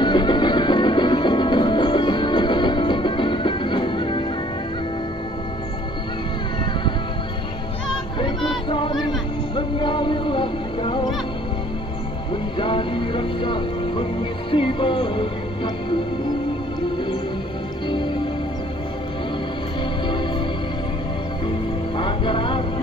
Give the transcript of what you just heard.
Menjadi rasa mengisi belikat tubuh agar.